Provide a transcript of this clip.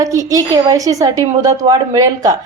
की eKYC साठी मुदतवाढ मिळेल का?